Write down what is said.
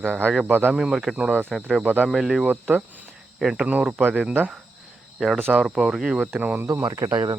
ಹಾಗೆ ಬಾದಾಮಿ ಮಾರ್ಕೆಟ್ ನೋಡೋದು ಸ್ನೇಹಿತರೆ, ಬಾದಾಮಿಯಲ್ಲಿ ಇವತ್ತು 800 ರೂಪಾಯಿದಿಂದ 2000 ರೂಪಾಯಿವರೆಗೆ ಇವತ್ತಿನ ಒಂದು ಮಾರ್ಕೆಟ್ ಆಗಿದೆ.